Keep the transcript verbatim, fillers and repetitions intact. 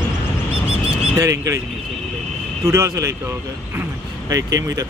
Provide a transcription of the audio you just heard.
They are encouraging me actually. Like today also, like okay, I came with a